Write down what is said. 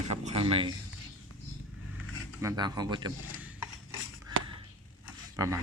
ครับข้างใน หน้าตาเขาก็จะ ประมาณ